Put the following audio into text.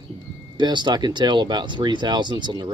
Best I can tell, about 3 thousandths on the